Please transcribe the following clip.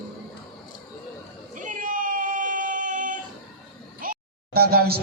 పతాకావిష్కరణ.